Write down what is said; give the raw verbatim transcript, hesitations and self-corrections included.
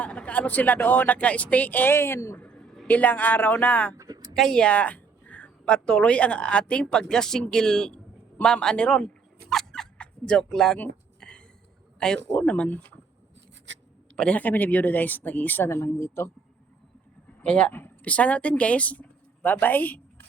Nakaano sila doon, naka-stay in. Ilang araw na. Kaya, patuloy ang ating pagka-single ma'am Aniron. Joke lang. Ay, oo naman. Pareha kami ni Biyuda, guys. Nag-iisa na lang dito. Kaya, pisa natin, guys. Bye-bye.